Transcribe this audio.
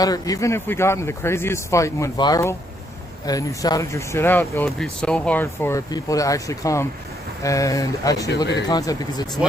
Even if we got into the craziest fight and went viral and you shouted your shit out, it would be so hard for people to actually come and actually look at the content because it's